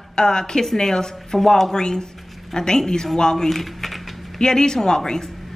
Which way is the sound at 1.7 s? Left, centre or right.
Left.